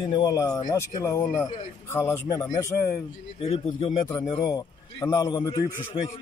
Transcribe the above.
Είναι όλα ανάσκελα, όλα χαλασμένα μέσα, περίπου 2 μέτρα νερό ανάλογα με το ύψος που έχει.